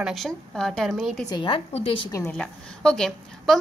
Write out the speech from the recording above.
Connection terminate ചെയ്യാൻ ഉദ്ദേശിക്കുന്നില്ല. Okay, അപ്പം.